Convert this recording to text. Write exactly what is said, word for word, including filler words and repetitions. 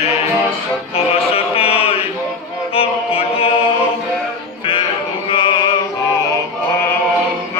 O satai o kono. Fe unga o.